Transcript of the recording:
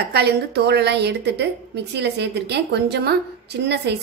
தக்காளி வந்து தோலெல்லாம் எடுத்துட்டு மிக்சியில் சேர்த்துருக்கேன். கொஞ்சமாக சின்ன சைஸ்.